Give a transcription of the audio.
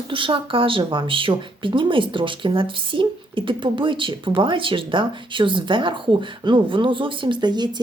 Душа каже вам, що піднімись трошки над всім, і ти побачиш, да, що зверху, ну, воно зовсім здається.